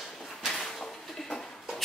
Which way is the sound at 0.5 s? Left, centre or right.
Centre.